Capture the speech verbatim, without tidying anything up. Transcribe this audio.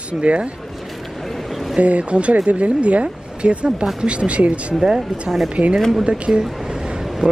Diye e, kontrol edebilelim diye fiyatına bakmıştım şehir içinde. Bir tane peynirin buradaki.